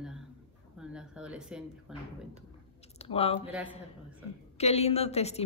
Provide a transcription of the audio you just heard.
Con los adolescentes, con la juventud. Wow. Gracias al profesor. Qué lindo testimonio.